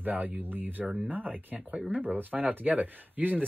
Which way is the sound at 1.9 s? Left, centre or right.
Right.